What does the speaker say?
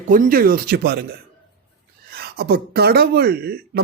கொஞ்சம் யோசிச்சு பாருங்க. அப்ப கடவுள்.